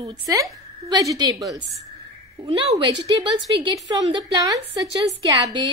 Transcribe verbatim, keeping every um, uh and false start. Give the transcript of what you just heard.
Fruits and vegetables. Now vegetables we get from the plants such as cabbage.